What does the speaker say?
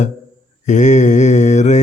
ഏറെ.